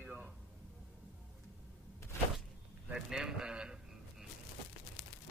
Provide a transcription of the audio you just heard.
That name.